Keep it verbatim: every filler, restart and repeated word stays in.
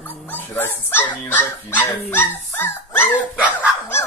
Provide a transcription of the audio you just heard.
Tirar esses paninhos aqui, né? Isso. Opa!